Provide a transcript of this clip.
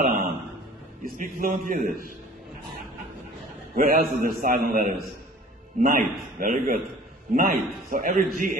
You speak fluent Yiddish. Where else is there silent letters? Night. Very good. Night. So every